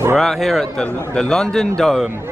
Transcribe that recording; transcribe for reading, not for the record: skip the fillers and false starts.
We're out here at the London Dome.